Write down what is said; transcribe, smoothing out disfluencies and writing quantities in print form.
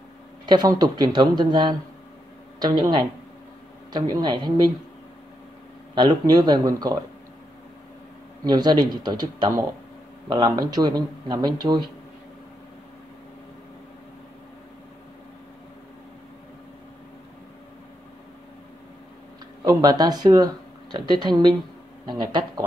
Theo phong tục truyền thống dân gian, trong những ngày Thanh Minh là lúc nhớ về nguồn cội, nhiều gia đình thì tổ chức tảo mộ và làm bánh trôi. Ông bà ta xưa chọn Tết Thanh Minh là ngày cắt cỏ.